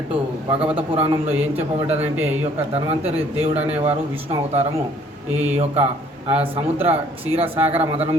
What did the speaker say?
భగవత పురాణంలో ఏం చెప్పబడ్డదంటే ఈ యొక్క ధన్వంతరి దేవుడు అనేవారు విష్ణు అవతారము. ఈ యొక్క సముద్ర క్షీరసాగర మదనం.